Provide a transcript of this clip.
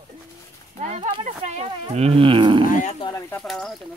Vámonos para allá, vaya. Allá toda la mitad para abajo.